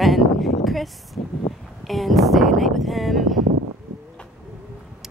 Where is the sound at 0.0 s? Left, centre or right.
Centre.